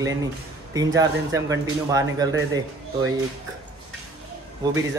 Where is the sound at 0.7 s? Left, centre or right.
Centre.